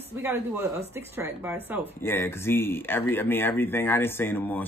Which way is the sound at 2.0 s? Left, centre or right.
Centre.